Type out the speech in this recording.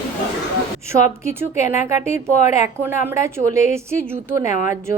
সব কিছু কেনাকাটির পর এখন আমরা চলে এসেছি জুতো নেওয়ার জন্য।